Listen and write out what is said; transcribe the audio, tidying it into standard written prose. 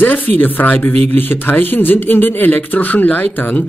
Sehr viele frei bewegliche Teilchen sind in den elektrischen Leitern.